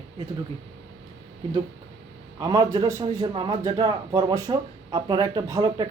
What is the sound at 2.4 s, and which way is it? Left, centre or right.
Speech, centre.